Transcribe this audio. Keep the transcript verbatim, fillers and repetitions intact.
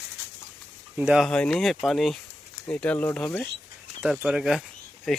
দেওয়া হয়নি। পানি এটা লোড হবে, তারপরে।